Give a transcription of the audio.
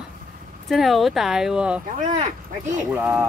真係好大喎！走啦，快啲！好啦。